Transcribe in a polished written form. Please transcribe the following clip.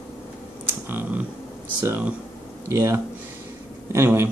So, yeah. Anyway,